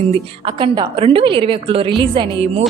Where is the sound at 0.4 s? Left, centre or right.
Centre.